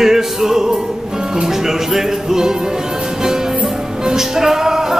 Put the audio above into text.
Conheço como os meus dedos os traços.